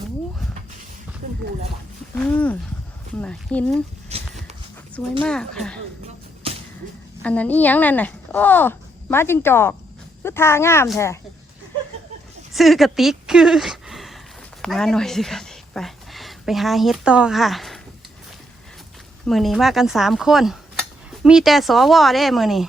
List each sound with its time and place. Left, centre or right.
2.1 s speech: centre
4.1 s a sound: right
5.2 s speech: centre
7.2 s speech: centre
12.5 s speech: centre
19.2 s speech: centre